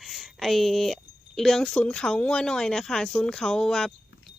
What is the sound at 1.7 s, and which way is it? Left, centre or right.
A woman's voice, left.